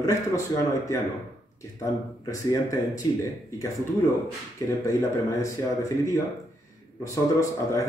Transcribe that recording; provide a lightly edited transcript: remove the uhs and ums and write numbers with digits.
El resto de los ciudadanos haitianos que están residentes en Chile y que a futuro quieren pedir la permanencia definitiva, nosotros a través